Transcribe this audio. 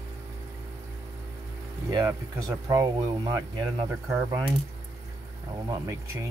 Yeah, because I probably will not get another carbine. I will not make change.